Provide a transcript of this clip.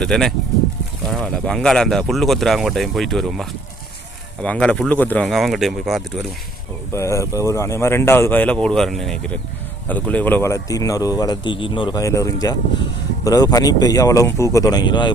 தானே பரவாயில்ல. அப்போ அங்கால அந்த புல்லு கொத்துறாங்கட்டையும் போயிட்டு வருவோம்பா. அப்போ அங்கால புல்லு கொத்துறவங்க அவங்ககிட்டையும் போய் பார்த்துட்டு வருவோம். இப்போ ஒரு அதே மாதிரி ரெண்டாவது வயலை போடுவாருன்னு நினைக்கிறேன். அதுக்குள்ளே இவ்வளோ வளர்த்தி இன்னொரு வளர்த்திக்கு இன்னொரு வயலை எறிஞ்சா பிறகு பனி பெய்ய அவ்வளவும் பூக்க தொடங்கிடும். அது.